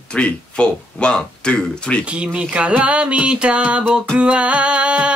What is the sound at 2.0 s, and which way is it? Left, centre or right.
Music, right.